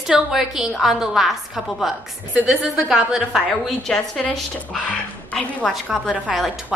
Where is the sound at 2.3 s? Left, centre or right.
Right.